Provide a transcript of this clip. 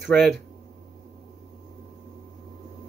Thread.